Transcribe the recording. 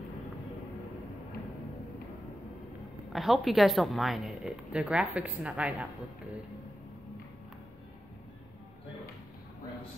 I hope you guys don't mind it. The graphics might not look good.